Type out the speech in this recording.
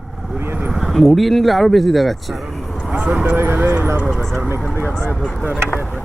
ঘুরিয়ে নিলে আরও বেশি দেখাচ্ছে। পিছনটা হয়ে গেলে লাভ হবে, কারণ এখান থেকে আপনাকে ধরতে অনেক।